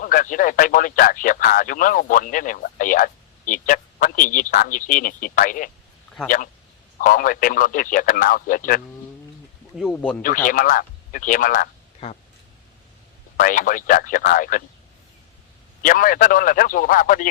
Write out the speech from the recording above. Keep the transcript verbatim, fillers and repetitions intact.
ก็สิได้ไปบริจาคเสียผ้าอยู่เมืองอุบลเนี่ยนี่ไอ้อาอีกจักวันที่ยี่สิบสามยี่สิบสี่นี่สิไปเด้ ครับ เตรียมของไว้เต็มรถได้เสียกันหนาวเสียเชิด อืมอยู่บน อยู่เขมราชอยู่เขมราช ครับ ไปบริจาคเสียผ้าให้เพิ่นเตรียมไว้ถ้าโดนแหละทั้งสุขภาพก็ดี